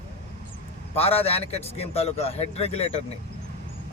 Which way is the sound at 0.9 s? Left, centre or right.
Centre.